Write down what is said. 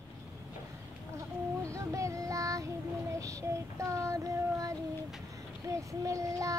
أعوذ بالله من الشيطان الرجيم. بسم الله.